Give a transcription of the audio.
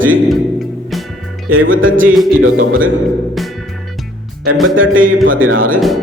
7529 8816.